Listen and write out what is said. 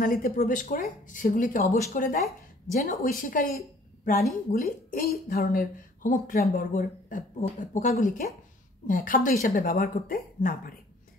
নালীতে প্রবেশ করে সেগুলিকে অবশ করে দেয়, যেন ওই শিকারী প্রাণীগুলি এই ধরনের হোমোপটেরান বর্গর পোকাগুলিকে খাদ্য হিসাবে ব্যবহার করতে না পারে।